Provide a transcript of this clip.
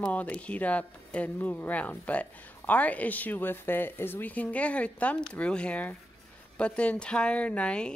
Small to heat up and move around. But our issue with it is we can get her thumb through here, but the entire knife.